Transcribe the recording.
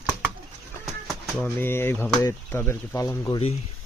তো আমি এইভাবে তাদেরকে পালন করি।